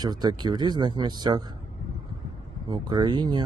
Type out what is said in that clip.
Такі в різних місцях в Україні.